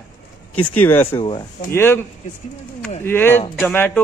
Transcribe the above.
किसकी वजह से हुआ है? ये जोमेटो।